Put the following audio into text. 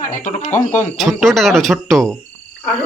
অতটা কম কম কম। ছোট্ট টাকাটা ছোট্ট।